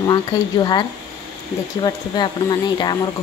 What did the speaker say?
ନୂଆଖାଇ ଜୁହାର। ଦେଖିପାରୁଥିବେ ଆପଣମାନେ, ଏଇଟା ଆମର।